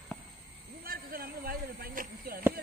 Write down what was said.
ഇവന്മാർക്കൊക്കെ നമ്മൾ ഭയങ്കര ഭയങ്കര പുച്ഛമാണ്.